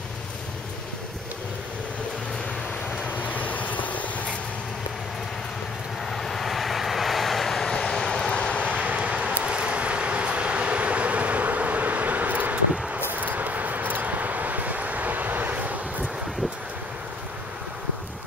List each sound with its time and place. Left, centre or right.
3.2 s vehicle: left
6.0 s vehicle: centre
8.3 s vehicle: left
8.7 s vehicle: right